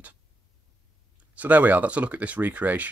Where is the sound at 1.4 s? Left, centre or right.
Right.